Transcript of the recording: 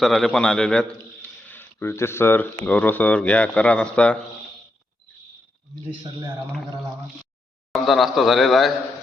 Sir आले पण आलेले आहेत. प्रितेश सर, गौरव सर, घ्या, करा नाश्ता. सरले आरामानं करायला हवा. आमचा नाश्ता झालेला आहे.